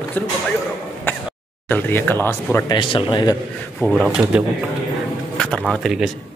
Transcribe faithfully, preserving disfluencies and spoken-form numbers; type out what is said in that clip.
चल रही है क्लास, पूरा टेस्ट चल रहा है इधर पूरा, जो देखो खतरनाक तरीके से।